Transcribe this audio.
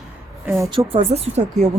Çok fazla süt akıyor.